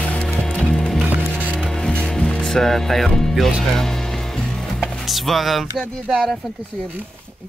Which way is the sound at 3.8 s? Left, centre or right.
Centre.